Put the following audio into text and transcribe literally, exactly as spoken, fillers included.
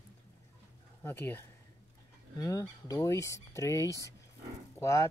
Aqui, ó. Um, dois, três, quatro.